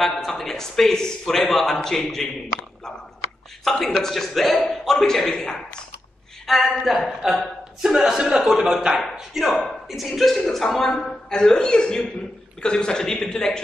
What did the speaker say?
But something like space, forever, unchanging, blah, blah, blah. Something that's just there, on which everything happens. And a similar quote about time. You know, it's interesting that someone as early as Newton, because he was such a deep intellectual,